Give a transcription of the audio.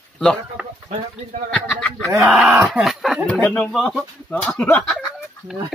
Lo. Ganun ba?